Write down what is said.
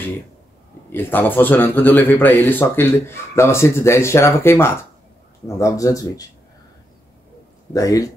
Ele estava funcionando quando eu levei para ele, só que ele dava 110 e cheirava queimado. Não dava 220. Daí ele